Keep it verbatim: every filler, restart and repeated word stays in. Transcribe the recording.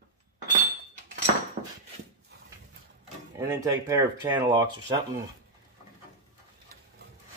And then take a pair of channel locks or something.